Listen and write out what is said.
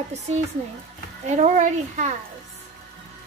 The seasoning. It already has.